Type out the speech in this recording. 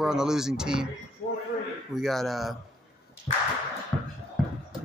We're on the losing team. We got.